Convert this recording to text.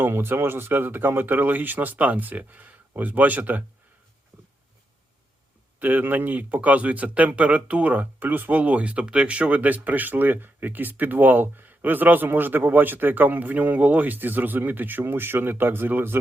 Це, можна сказати, така метеорологічна станція. Ось бачите, на ній показується температура плюс вологість. Тобто, якщо ви десь прийшли в якийсь підвал, ви зразу можете побачити, яка в ньому вологість, і зрозуміти, чому що не так з.